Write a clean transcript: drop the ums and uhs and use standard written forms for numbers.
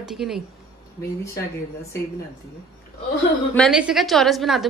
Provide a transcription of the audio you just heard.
कि नहीं? मेरी शागिर्दा सही बनाती है। मैंने इसे कहा चौरस बना दो।